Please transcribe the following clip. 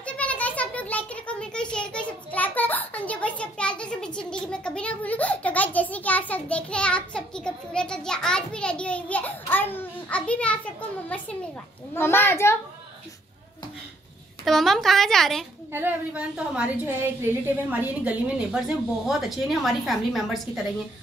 सबसे पहले गाइस आप लोग लाइक करो, कमेंट करो, शेयर करो, सब्सक्राइब करो। हम जो बस सब प्यार दो सब जिंदगी में कभी ना भूलूं। तो गाइस जैसे कि आप सब देख रहे हैं, आप सबकी खूबसूरत अजिया आज भी रेडी हुई हुई है और अभी मैं आप सबको मम्मा से मिलवाती हूँ। मम्मा आ जाओ। तो मम्मा हम कहाँ जा रहे हैं? हेलो एवरीवन, तो हमारे जो है एक रिलेटिव है, हमारी यानी गली में नेबर्स हैं, बहुत अच्छे हैं, हमारी फैमिली मेम्बर्स की तरह ही हैं।